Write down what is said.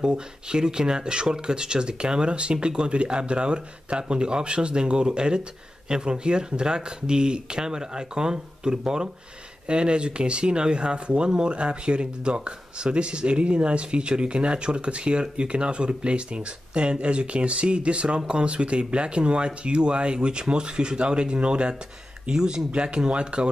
Here you can add a shortcut such as the camera. Simply go into the app drawer, tap on the options, then go to edit, and from here drag the camera icon to the bottom. And as you can see, now you have one more app here in the dock. So this is a really nice feature. You can add shortcuts here, you can also replace things. And as you can see, this ROM comes with a black and white UI, which most of you should already know that using black and white color.